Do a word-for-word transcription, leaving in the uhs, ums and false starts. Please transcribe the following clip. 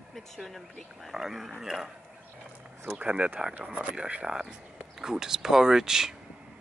Mit schönem Blick mal. An, ja. So kann der Tag doch mal wieder starten. Gutes Porridge.